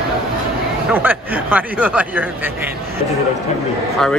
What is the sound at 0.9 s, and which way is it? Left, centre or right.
Speech, centre.